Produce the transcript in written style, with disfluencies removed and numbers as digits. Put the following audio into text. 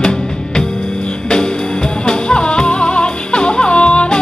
No matter how hard, how hard.